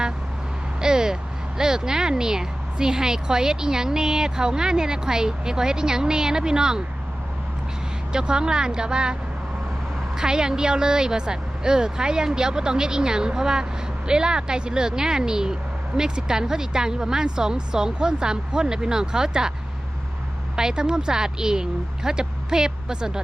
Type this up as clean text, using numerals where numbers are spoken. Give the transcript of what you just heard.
เออ เลิกงานเนี่ยสิให้ข่อยเฮ็ดอีหยังแน่ เข้างานให้ข่อยเฮ็ดอีหยังแน่นะพี่น้อง เจ้าของร้านก็ว่า ขายอย่างเดียวเลยว่าซั่น เออ ขายอย่างเดียวบ่ต้องเฮ็ดอีหยัง เพราะว่าเวลาใกล้สิเลิกงานนี่ เม็กซิกันเขาสิจ้างอยู่ประมาณสองคนสามคนนะพี่น้อง เขาจะไปทำความสะอาดเอง เขาจะ prep ว่าซั่นเถาะ